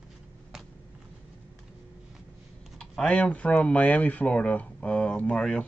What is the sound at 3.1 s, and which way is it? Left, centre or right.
Speech, centre.